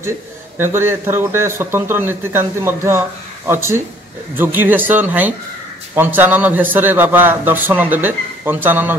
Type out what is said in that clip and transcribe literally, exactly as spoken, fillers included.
ତେଣୁକରି ଏଥର ଗୋଟେ ସ୍ୱତନ୍ତ୍ର ନୀତିକାନ୍ତି ମଧ୍ୟ ଅଛି। ଯୋଗୀ ଭେଷ ନାହିଁ, ପଞ୍ଚାନନ ଭେଷରେ ବାବା ଦର୍ଶନ ଦେବେ। ପଞ୍ଚାନନ।